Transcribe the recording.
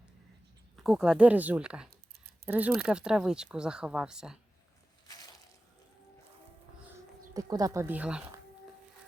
Кукла, де Рижулька? Рижулька в травичку заховався. Ти куди побігла?